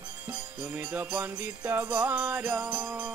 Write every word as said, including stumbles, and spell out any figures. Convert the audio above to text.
তুমি তো পণ্ডিত বর।